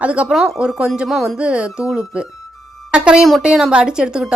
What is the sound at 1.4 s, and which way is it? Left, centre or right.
A woman's voice, right.